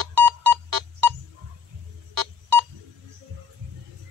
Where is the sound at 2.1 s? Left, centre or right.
Right.